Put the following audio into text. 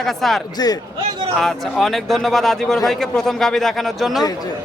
টাকা স্যার। জি। আচ্ছা, অনেক ধন্যবাদ আজিবর ভাইকে প্রথম গাভী দেখানোর জন্য। জি।